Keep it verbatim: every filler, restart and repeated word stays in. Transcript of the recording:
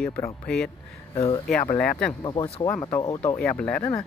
ប្រភេទ Air Blade ចឹងបងប្អូនស្គាល់ម៉ូតូអូតូ Air Blade ណា។